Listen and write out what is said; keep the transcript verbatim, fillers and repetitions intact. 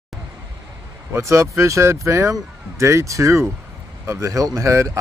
What's up, Fishhead fam? Day two of the Hilton Head.